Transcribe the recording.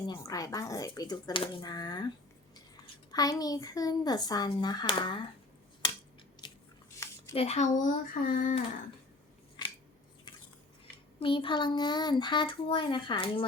อย่างไรบ้างเอ่ย ไปดูกันเลยนะ ไพ่มีขึ้น The Sun นะคะ The Tower ค่ะ มีพลังงาน5ถ้วยนะคะนี่